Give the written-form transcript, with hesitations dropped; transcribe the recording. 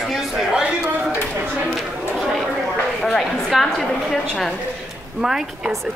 Excuse me, why are you going to the kitchen? Okay. All right, he's gone through the kitchen. Mike is a